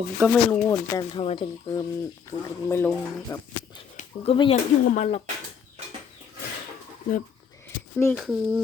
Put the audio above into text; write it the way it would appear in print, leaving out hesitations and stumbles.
ผมก็ไม่รู้เหมือนกันทำไมถึงเติมไม่ลงนะครับ ผมก็ไม่อยากยุ่งกับมันหรอก นะครับ นี่คือ